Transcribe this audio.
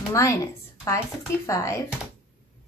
Minus 565.